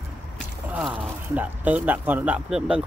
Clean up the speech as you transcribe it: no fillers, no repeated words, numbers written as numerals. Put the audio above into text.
ដាក់ទៅដាក់គាត់ដាក់ភ្លាមដឹង។